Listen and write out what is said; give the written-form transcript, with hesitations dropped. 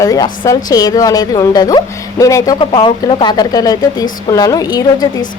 అస్సలు చేదు అనేది ఉండదు. నేనైతే ఒక పావు కిలో కాకరకాయలు అయితే తీసుకున్నాను. ఈ రోజే.